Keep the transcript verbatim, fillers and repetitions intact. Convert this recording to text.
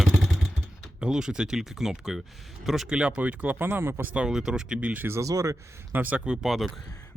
Глушиться тільки кнопкою. Трошки ляпають клапана, ми поставили трошки більші зазори на всяк випадок.